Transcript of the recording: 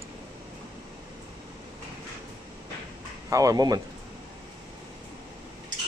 How a moment.